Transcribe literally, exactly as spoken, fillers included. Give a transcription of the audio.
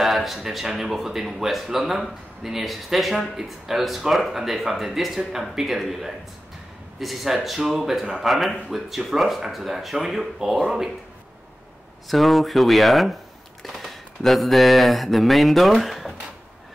A residential neighborhood in West London. The nearest station is Earls Court, and they have the District and Piccadilly lines. This is a two-bedroom apartment with two floors, and today I'm showing you all of it. So here we are. That's the, the main door.